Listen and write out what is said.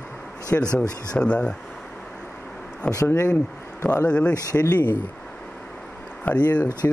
चल सब उसकी श्रद्धा का। अब समझेगा नहीं तो अलग अलग शैली है ये। और ये चीज़।